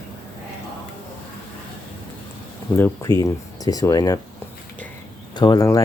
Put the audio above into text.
Love Queen สวยๆนะครับ เขากำลังไล่